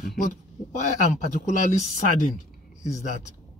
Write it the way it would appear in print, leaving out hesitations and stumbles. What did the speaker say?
But why I'm particularly saddened is that